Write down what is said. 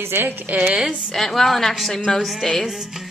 Music is, well, and actually most days,